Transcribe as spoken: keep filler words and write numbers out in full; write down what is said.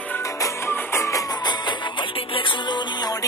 Multiplex లోని.